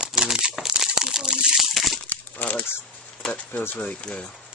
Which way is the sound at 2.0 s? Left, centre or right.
Left.